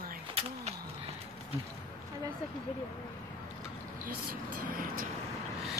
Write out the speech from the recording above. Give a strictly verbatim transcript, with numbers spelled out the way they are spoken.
My God. I messed up your video. Yes, you did.